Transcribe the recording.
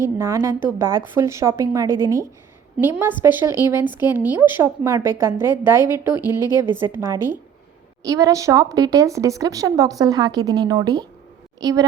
ನಾನಂತೂ bag full shopping ಮಾಡಿದ್ದೀನಿ. ನಿಮ್ಮ ಸ್ಪೆಷಲ್ ಈವೆಂಟ್ಸ್ಗೆ ನೀವು ಶಾಪ್ ಮಾಡಬೇಕಂದ್ರೆ ದಯವಿಟ್ಟು ಇಲ್ಲಿಗೆ ವಿಸಿಟ್ ಮಾಡಿ. ಇವರ shop details description ಬಾಕ್ಸಲ್ಲಿ ಹಾಕಿದ್ದೀನಿ ನೋಡಿ. ಇವರ.